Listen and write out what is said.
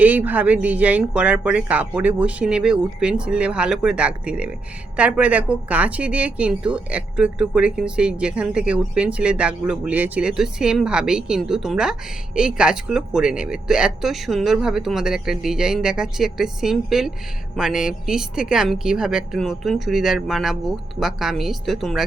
এইভাবে ডিজাইন করার পরে কাপড়ে বসিয়ে নেবে, উড পেন্সিল দিয়ে ভালো করে দাগ দিয়ে দেবে। তারপরে দেখো কাঁচি দিয়ে কিন্তু একটু একটু করে কিন্তু সেই যেখান থেকে উড পেন্সিলের দাগগুলো বুলিয়েছিলে, তো সেমভাবেই কিন্তু তোমরা এই কাজগুলো করে নেবে। তো এত সুন্দরভাবে তোমাদের একটা ডিজাইন দেখাচ্ছি, একটা সিম্পল মানে পিস থেকে আমি কিভাবে একটা নতুন চুড়িদার বানাবো বা কামিজ, তো তোমরা।